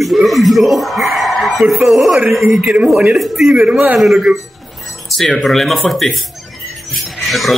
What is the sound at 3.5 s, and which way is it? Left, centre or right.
Speech, centre.